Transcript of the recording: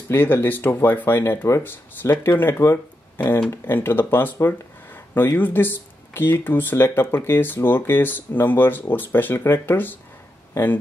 Display the list of Wi-Fi networks. Select your network and enter the password. Now use this key to select uppercase, lowercase, numbers or special characters, and